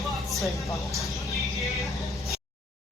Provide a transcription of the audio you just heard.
So important.